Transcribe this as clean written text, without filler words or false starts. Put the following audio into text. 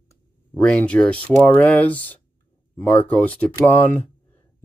Ranger Suarez, Marcos Diplan,